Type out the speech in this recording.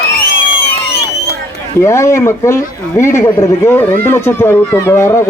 ஏழை மக்கள் வீடு கட்டுறதுக்கு 2,69,000 ரூபாய்.